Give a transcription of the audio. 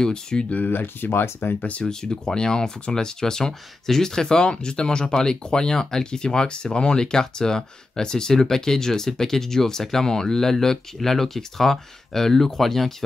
Au-dessus de Halqifibrax, ça permet de passer au-dessus de Croixlien en fonction de la situation. C'est juste très fort. Justement, j'en parlais, Croixlien, Halqifibrax, c'est vraiment les cartes, c'est le package du off. Ça clairement, la lock extra, le Croixlien qui va